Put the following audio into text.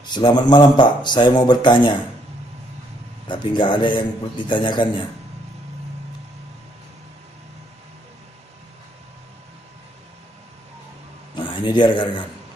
Selamat malam Pak, saya mau bertanya. Tapi nggak ada yang ditanyakannya. Nah, ini dia rekan-rekan.